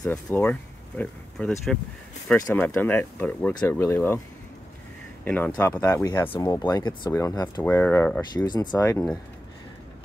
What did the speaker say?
The floor for this trip. First time I've done that, but it works out really well. And on top of that, we have some wool blankets so we don't have to wear our shoes inside, and